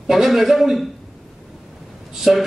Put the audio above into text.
पगार द्यायचा कोणी? सरकार.